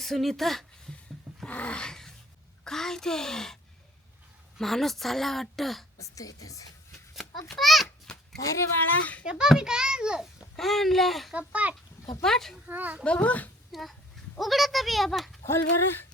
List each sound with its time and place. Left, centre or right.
0.0 s a woman's voice: centre
0.9 s roaring cats: centre
1.5 s dog: left; by 2.1 s centre
2.6 s a child's voice: centre
7.1 s a sound: centre
8.4 s speech: left
9.2 s a child's voice: centre
10.6 s a woman's voice: centre
11.3 s a child's voice: right
12.2 s a child's voice: centre
12.6 s a child's voice: right
13.1 s a child's voice: left
13.7 s a woman's voice: centre
15.4 s speech: left